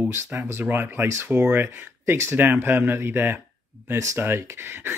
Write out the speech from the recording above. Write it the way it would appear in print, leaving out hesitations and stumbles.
That was the right place for it. Fixed it down permanently there. Mistake.